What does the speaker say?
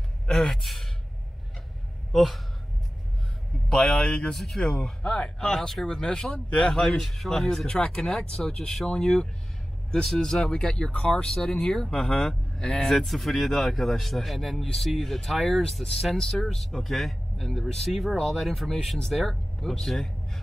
Evet. Oh. Bayağı iyi gözükmüyor mu? Hi, I'm Hi. Oscar with Michelin. Yeah, hi, Hi, Showing you the Oscar. Track Connect. So just showing you, this is we got your car set in here. Z07 arkadaşlar. And then you see the tires, the sensors, and the receiver. All that information's there. Oops. Okay.